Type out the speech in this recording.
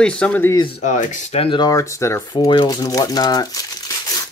Some of these extended arts that are foils and whatnot.